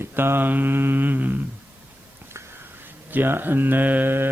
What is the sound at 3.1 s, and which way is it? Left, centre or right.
Speech, right.